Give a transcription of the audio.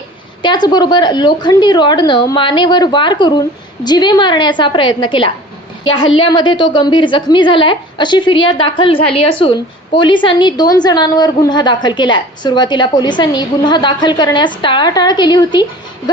त्याचबरोबर लोखंडी रॉडनं मानेवर वार करून जीवे मारण्याचा प्रयत्न केला. या हल्ल्यामध्ये तो गंभीर जखमी झालाय अशी फिर्याद दाखल झाली असून पोलिसांनी 2 जणांवर गुन्हा दाखल केलाय. सुरुवातीला पोलिसांनी गुन्हा दाखल करण्यास टाळाटाळ केली होती.